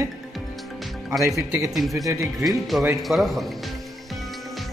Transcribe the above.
2.5 fit থেকে 3 ফিটের একটি গ্রিল প্রোভাইড করা হবে।